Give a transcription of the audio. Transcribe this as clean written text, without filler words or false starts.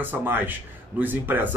Mais nos empresários.